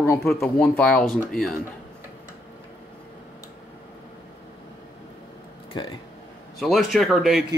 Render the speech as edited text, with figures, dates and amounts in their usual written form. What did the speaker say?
We're going to put the 1000 in. Okay, so let's check our DataKey